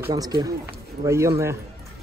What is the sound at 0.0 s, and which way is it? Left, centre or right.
Speech, centre.